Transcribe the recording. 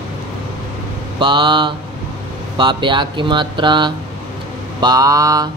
पा, पा पे आ की मात्रा पा।